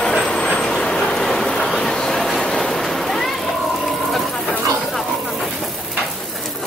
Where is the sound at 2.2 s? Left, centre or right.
Centre.